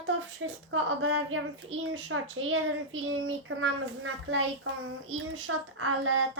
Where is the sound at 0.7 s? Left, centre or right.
Right.